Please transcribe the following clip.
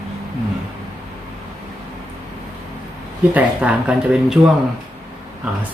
ที่แตกต่างกันจะเป็นช่วง